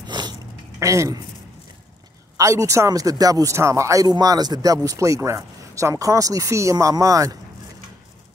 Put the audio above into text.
And idle time is the devil's time. An idle mind is the devil's playground. So I'm constantly feeding my mind.